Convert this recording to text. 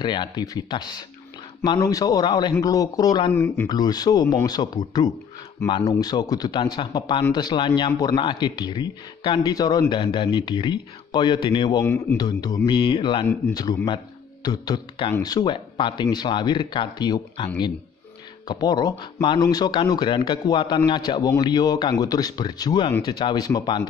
Kreativitas. Manungsa ora oleh nglokro lan ngloso mangsa bodho. Manungsa kudu tansah mepantes lan nyampurnakake diri kanthi cara ndandani diri kaya dene wong ndondomi lan njlumat dodot kang suwek pating slawir katiyup angin. Kepara manungsa kanugrahan kekuatan ngajak wong liya kanggo terus berjuang cecawis mepantes.